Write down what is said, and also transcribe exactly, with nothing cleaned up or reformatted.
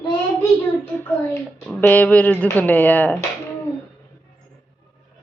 Baby రుద్దుకోయి. Baby రుద్దుకునేయా?